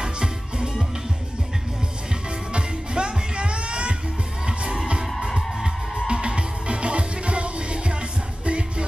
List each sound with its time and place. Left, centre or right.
0.0 s music: right
2.5 s music: right
6.0 s music: right